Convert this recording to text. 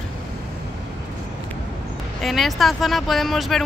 En esta zona podemos ver